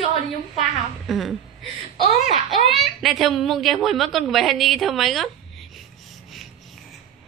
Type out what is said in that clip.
ខ្ញុំប៉ះអ៊ំអ៊ំ ណែធ្វើមុខចេះមួយមើលកូនក្បីហើយនេះធ្វើម៉េចកូន?